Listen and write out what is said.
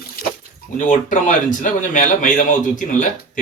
கொஞ்சம் ஒட்டுற மாதிரி இருந்துச்சுன்னா கொஞ்சம் மேலே மைதா மாவு தூத்தி நல்லா.